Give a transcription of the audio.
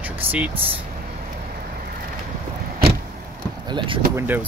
Electric seats, electric windows.